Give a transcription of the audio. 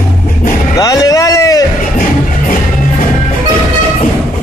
Dale, dale.